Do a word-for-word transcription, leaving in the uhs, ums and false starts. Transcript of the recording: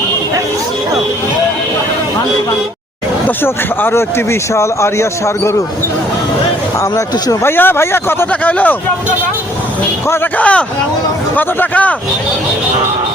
দর্শক, আরো একটি বিশাল আরিয়া ষাঁড় গরু। আমরা একটু শুনি। ভাইয়া, ভাইয়া, কত টাকা হলো? কত টাকা? কত টাকা?